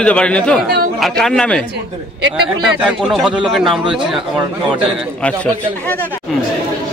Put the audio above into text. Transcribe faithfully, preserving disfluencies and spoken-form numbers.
দিতে পারেনি তো? আর কার নামে? একটা কোনো ভদ্রলোকের নাম রয়েছে আমার আমার জায়গায়। আচ্ছা আচ্ছা। হুম।